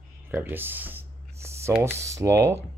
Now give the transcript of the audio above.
Grab your Sawslaw.